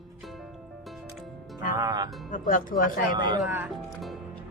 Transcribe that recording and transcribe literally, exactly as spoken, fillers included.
อ่า เอาเปลือกถั่วใส่ไปลูก